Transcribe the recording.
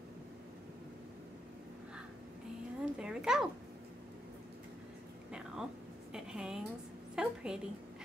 And there we go. Now it hangs so pretty.